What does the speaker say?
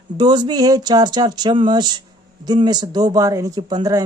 dose भी है 4-4 चम्मच दिन में से 2 बार, यानी कि 15